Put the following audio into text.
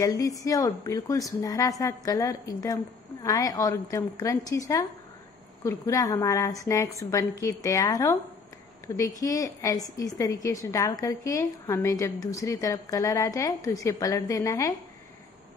जल्दी से और बिल्कुल सुनहरा सा कलर एकदम आए और एकदम क्रंची सा कुरकुरा हमारा स्नैक्स बनके तैयार हो। तो देखिए इस तरीके से डाल करके हमें जब दूसरी तरफ कलर आ जाए तो इसे पलट देना है।